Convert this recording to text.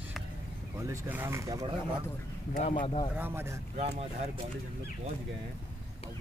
College का नाम क्या पड़ा? राम आधार। राम आधार कॉलेज हम लोग पहुंच गए हैं।